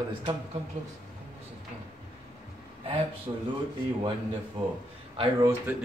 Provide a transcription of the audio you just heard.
This. Come close. Come close and smell. Absolutely wonderful. I roasted.